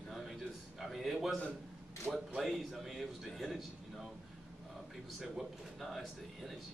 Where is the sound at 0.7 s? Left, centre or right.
Centre.